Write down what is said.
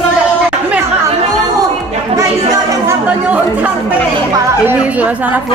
Ini suasana.